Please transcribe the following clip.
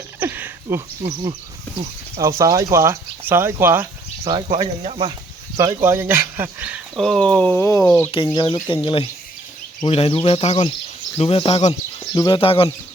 อู้อู้อู้อู้เอาซ้ายขวา ซ้ายขวา ซ้ายขวาอย่างเงี้ยมา ซ้ายขวาอย่างเงี้ย โอ้เก่งจังเลยลูกเก่งจังเลย อุ้ยไหนดูแววตาก่อน ดูแววตาก่อน ดูแววตาก่อน